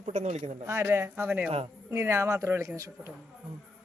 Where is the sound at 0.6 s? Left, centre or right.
Right.